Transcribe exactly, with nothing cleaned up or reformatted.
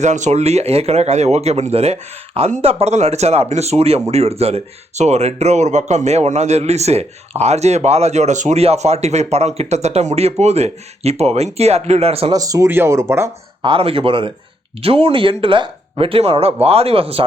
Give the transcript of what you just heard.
தான் சொல்லி ஏற்கனவே கதையை ஓகே பண்ணியிருந்தாரு. அந்த படத்தில் நடிச்சாரா அப்படின்னு சூர்யா முடிவு எடுத்தார். ஸோ ரெட்ரோ ஒரு பக்கம் மே ஒன்றாந்தேதி release, RJ பாலாஜியோட Surya forty five படம் கிட்டத்தட்ட முடிய போகுது. இப்போ வெங்கி அட்லி டேரக்ஷனில் சூர்யா ஒரு படம் ஆரம்பிக்க போகிறாரு. ஜூன் எண்டில் வெற்றிமாறனோட வாடிவாசல்.